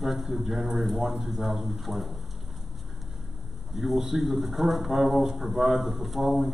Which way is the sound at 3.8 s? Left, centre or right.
Centre.